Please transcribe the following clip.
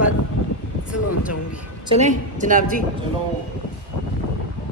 बाद सैलून जाऊंगी। चलें जनाब जी? चलो।